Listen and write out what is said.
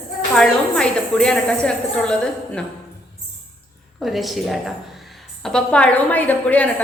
പഴവും മൈദപ്പൊടിയാണ് കേട്ടോ ചേർത്തിട്ടുള്ളത്. എന്നാ ഒരു രക്ഷയില്ല കേട്ടോ. അപ്പോൾ പഴവും മൈദപ്പൊടിയാണ് കേട്ടോ.